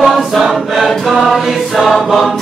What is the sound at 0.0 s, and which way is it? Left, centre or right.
Choir, centre.